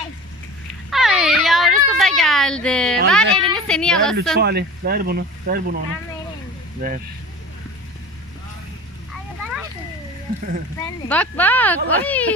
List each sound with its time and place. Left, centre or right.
0.8 s a sound: centre
3.5 s a woman's voice: centre
4.4 s speech: right
6.8 s speech: right
10.8 s speech: centre